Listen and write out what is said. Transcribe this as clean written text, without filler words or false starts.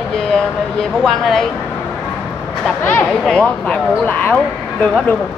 Về Phổ Quang đây đây. Đập 17. Ủa, Phạm Ngũ Lão, đường ở đường.